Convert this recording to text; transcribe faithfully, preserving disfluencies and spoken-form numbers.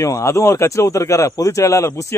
அதுவும் அவர் கட்சியில ஒருத்தர் இருக்காரு பொதுச் செயலாளர் புஸ்ஸி.